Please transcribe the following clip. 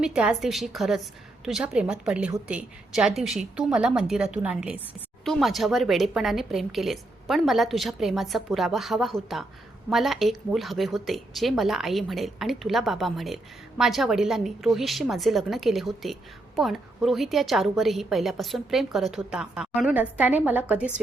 मी त्याच दिवशी खरंच तुझ्या प्रेमात पडले होते, ज्या दिवशी तू मला मंदिरातून आणलेस. तू माझ्यावर वेडेपणाने प्रेम केलेस, पण मला तुझ्या प्रेमाचा पुरावा हवा होता. मला एक मूल हवे होते जे मला आई म्हणेल आणि तुला बाबा म्हणेल. माझ्या वडिलांनी रोहितशी माझे लग्न केले होते, पण रोहित या चारूवरही पहिल्यापासून प्रेम करत होता. म्हणूनच त्याने मला कधीच.